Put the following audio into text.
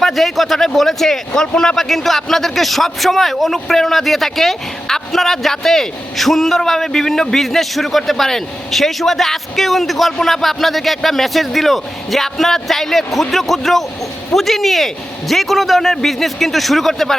যেই কথাটা বলেছে কল্পনা আপা কিন্তু আপনাদেরকে সব সময় অনুপ্রেরণা দিয়ে থাকে, আপনারা যাতে সুন্দরভাবে বিভিন্ন বিজনেস শুরু করতে পারেন। সেই সুবাদে আজকেও কিন্তু কল্পনা আপা আপনাদেরকে একটা মেসেজ দিল যে আপনারা চাইলে ক্ষুদ্র ক্ষুদ্র পুঁজি নিয়ে যে কোনো ধরনের বিজনেস কিন্তু শুরু করতে পারেন।